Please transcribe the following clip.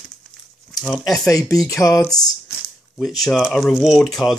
FAB cards, which are reward cards.